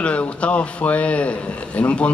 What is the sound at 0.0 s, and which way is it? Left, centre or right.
A man's voice, left.